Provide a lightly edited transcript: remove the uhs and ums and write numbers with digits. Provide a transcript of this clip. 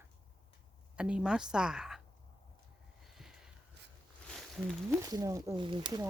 อันนี้มาสา พี่น้องเอ๋ยพี่น้อง